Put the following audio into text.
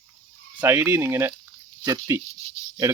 സൈഡിൽ നിന്ന് ഇങ്ങനെ ചെത്തി.